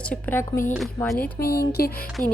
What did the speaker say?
Açık bırakmayı ihmal etmeyin ki yeni